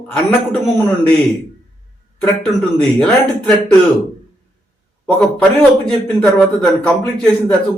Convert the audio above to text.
అన్న కుటుంబం నుండి థ్రెట్ ఉంటుంది. ఎలాంటి థ్రెట్? ఒక పని ఒప్పు చెప్పిన తర్వాత దాన్ని కంప్లీట్ చేసిన తర్వాత.